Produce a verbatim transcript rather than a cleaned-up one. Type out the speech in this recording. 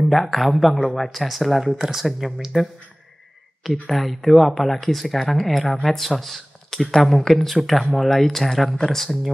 Tidak gampang loh wajah selalu tersenyum itu. Kita itu apalagi sekarang era medsos. Kita mungkin sudah mulai jarang tersenyum.